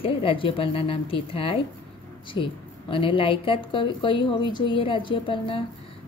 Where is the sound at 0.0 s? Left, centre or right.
Left.